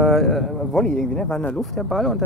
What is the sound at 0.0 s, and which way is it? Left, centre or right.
A man's voice, centre.